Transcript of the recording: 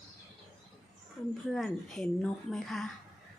เพื่อนๆเห็นนกไหมคะ?